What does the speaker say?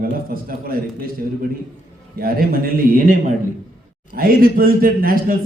First of all, I request everybody, ಯಾರೇ ಮನೆಯಲ್ಲಿ ಏನೇ ಮಾಡಲಿ, I represented national.